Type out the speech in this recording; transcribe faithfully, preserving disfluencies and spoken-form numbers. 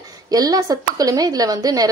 எல்லா சத்துக்களுமே இதில் வந்து நிற.